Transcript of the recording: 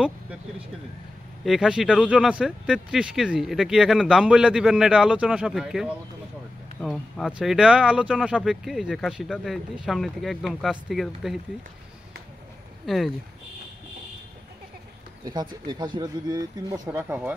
33 KG. এই খাসিটার ওজন আছে 33 কেজি। এটা কি এখানে দাম বইলা দিবেন না এটা আলোচনা সাপেক্ষে? ও আচ্ছা, এটা আলোচনা সাপেক্ষে। এই যে খাসিটা দেখাইতি সামনে থেকে, একদম কাছ থেকে দেখাইতি। এই যে এই খাসিটা যদি 3 বছর রাখা হয়।